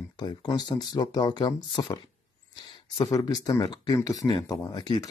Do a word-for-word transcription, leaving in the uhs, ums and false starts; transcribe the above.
طيب، constant slope تاعه كم؟ صفر. صفر بيستمر، قيمته اثنين طبعا أكيد.